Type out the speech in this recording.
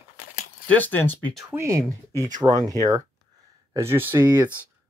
Distance between each rung here, as you see, it's